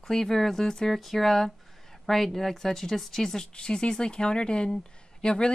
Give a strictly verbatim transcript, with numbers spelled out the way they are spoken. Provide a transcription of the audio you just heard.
Cleaver, Luther, Kira, right? Like that. She just she's she's easily countered and you know really.